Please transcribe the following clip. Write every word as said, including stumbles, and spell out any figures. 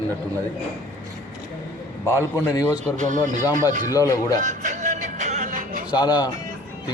ఉన్నట్టున్నది. బాల్కొండ నియోజకవర్గంలో, నిజామాబాద్ జిల్లాలో కూడా చాలా.